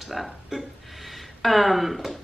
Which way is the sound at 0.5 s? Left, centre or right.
Centre.